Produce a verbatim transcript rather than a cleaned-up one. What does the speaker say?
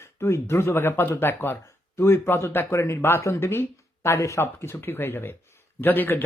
তুই দ্রুতভাবে পদত্যাগ কর। তুই পদত্যাগ করে নির্বাচন দিবি, তাহলে সব কিছু ঠিক হয়ে যাবে। যদি।